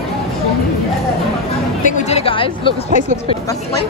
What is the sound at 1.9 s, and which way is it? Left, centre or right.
Music, left.